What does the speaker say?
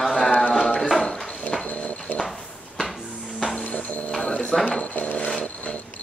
How about this one? How about this one?